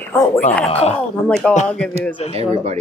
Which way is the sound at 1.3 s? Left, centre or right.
Centre.